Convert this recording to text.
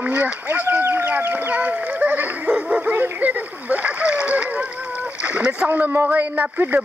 Mieux. Et je t'ai dit la bonne. Avec le. Mais sans le moret, il n'a plus de.